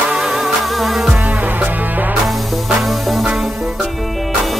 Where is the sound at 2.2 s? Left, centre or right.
Centre.